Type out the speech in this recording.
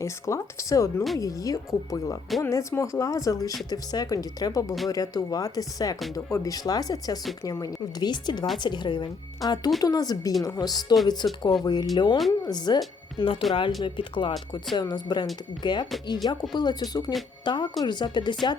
Склад, все одно її купила, бо не змогла залишити в секонді, треба було рятувати секонду. Обійшлася ця сукня мені в 220 гривень. А тут у нас бінго, 100% льон з натуральною підкладкою. Це у нас бренд Gap, і я купила цю сукню також за 50.